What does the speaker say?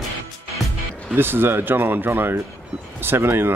This is a Jono and Jono 17 and a